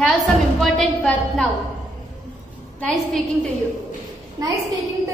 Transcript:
Have some important work now. Nice speaking to you. Nice speaking to.